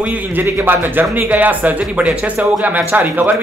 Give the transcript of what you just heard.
हुई, इंजरी के बाद मैं जर्मनी गया, सर्जरी बड़े अच्छे से हो गया, मैं अच्छा रिकवर भी।